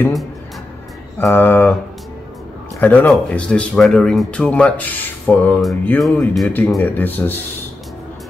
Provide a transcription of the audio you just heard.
I don't know, is this weathering too much for you? Do you think that this is